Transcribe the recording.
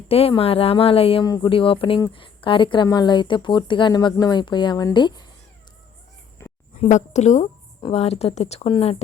అయితే మా రామాలయం గుడి ఓపెనింగ్ కార్యక్రమాల్లో అయితే పూర్తిగా నిమగ్నం అయిపోయామండి. భక్తులు వారితో తెచ్చుకున్న.